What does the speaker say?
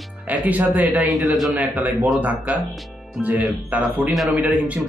একই সাথে এটা ইন্টেলের জন্য একটা লাইক বড় ধাক্কা যে তারা 14 ন্যানোমিটারে হিমশিম।